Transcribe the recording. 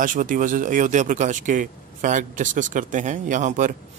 Kailashwati versus Ayodhya प्रकाश के fact discuss करते हैं। यहाँ पर।